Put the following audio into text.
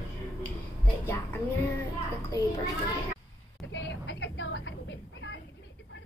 But yeah, I'm gonna quickly brush my hair. Okay, as you guys know, I'm kind of a wimp. Hey guys, if you made it this far.